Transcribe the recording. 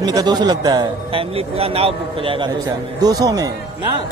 आदमी का 200 लगता है। फैमिली पूरा नाव बुक हो जाएगा। अच्छा, 200 में ना।